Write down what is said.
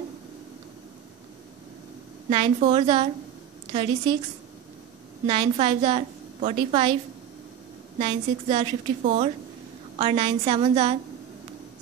9 4 are 36, 9 5 are 45, 9 6 are 54 और 9 7 are.